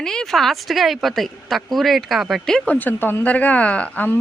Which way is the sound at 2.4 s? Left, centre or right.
Centre.